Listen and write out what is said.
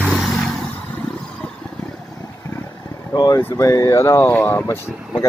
So, may ano, mas maganda.